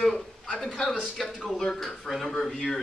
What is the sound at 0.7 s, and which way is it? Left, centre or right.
Speech, centre.